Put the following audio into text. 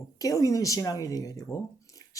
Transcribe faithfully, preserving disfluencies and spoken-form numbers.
깨어있는 신앙이 되어야 되고.